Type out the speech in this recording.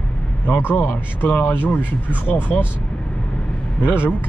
Et encore, je suis pas dans la région où il fait le plus froid en France. Mais là, j'avoue.